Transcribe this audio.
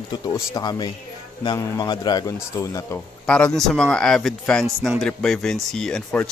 Tutuos na kami ng mga Dragonstone na to. Para dun sa mga avid fans ng Drip by Vinci, unfortunately,